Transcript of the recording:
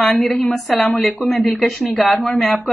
रहीम। अस्सलाम वालेकुम। मैं दिलकश निगार हूँ और मैं आपको।